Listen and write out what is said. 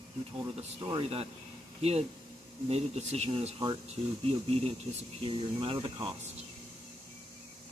Who told her the story that he had made a decision in his heart to be obedient to his superior no matter the cost.